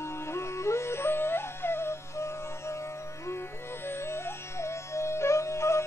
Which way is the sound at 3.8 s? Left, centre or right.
Left.